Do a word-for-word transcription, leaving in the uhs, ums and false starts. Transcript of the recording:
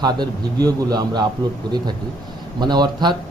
ছাদের ভিডিওগুলো আমরা আপলোড করে থাকি, মানে অর্থাৎ।